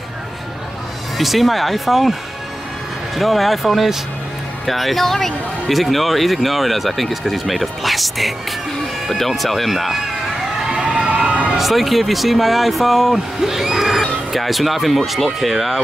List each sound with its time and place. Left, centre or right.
1.1 s speech: centre
3.2 s speech: centre
9.4 s a sound: centre
10.8 s crowd: right
11.5 s speech: centre